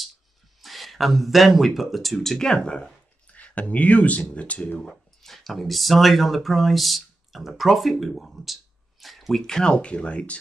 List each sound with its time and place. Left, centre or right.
0.6 s speech: centre
3.3 s speech: left
4.8 s speech: centre
9.0 s a sound: centre
9.4 s speech: centre